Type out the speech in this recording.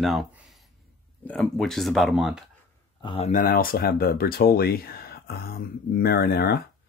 No, which is about a month. And then I also have the Bertolli Marinara.